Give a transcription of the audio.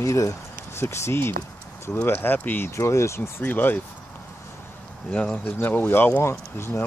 Me to succeed, to live a happy, joyous, and free life. You know, isn't that what we all want? Isn't that